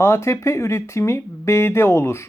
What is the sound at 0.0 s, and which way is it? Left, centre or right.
Speech, left.